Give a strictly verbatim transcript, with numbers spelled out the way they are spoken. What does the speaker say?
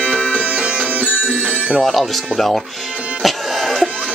You know what, I'll just go down.